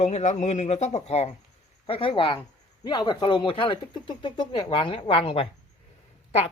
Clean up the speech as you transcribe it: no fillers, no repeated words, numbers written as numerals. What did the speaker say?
ลงเนี่ยเรามือหนึ่งเราต้องประคอง ค่อยๆวาง นี่เอาแบบ slow motion เลยตุ๊กตุ๊กตุ๊กตุ๊กตุ๊กเนี่ยวางเนี่ยวางลงไป กะ